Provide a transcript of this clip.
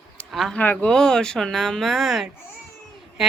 আহা গো সোনা আমার।